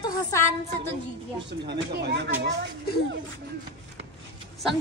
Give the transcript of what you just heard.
तो हसान से तो जीत गया। कुछ समझाने का फायदा तो हुआ।